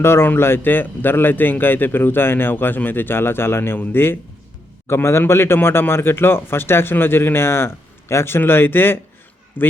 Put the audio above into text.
రెండో రౌండ్లో అయితే ధరలు అయితే ఇంకా అయితే పెరుగుతాయనే అవకాశం అయితే చాలా చాలానే ఉంది. ఇక మదనపల్లి టమాటా మార్కెట్లో ఫస్ట్ యాక్షన్లో జరిగిన యాక్షన్లో అయితే.